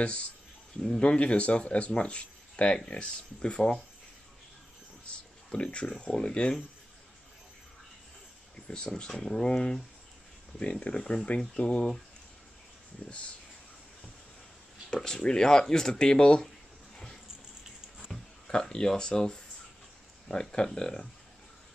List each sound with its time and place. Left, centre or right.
0.0 s speech: left
5.0 s speech: left
8.6 s speech: left
15.0 s speech: centre
18.1 s a sound: centre
18.5 s speech: centre